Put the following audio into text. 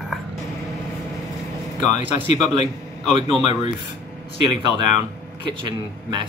Guys, I see bubbling. Oh, ignore my roof. Ceiling fell down. Kitchen mess.